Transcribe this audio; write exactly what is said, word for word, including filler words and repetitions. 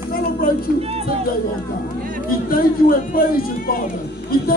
Celebrate you today, oh God. We thank you and praise you, Father. We thank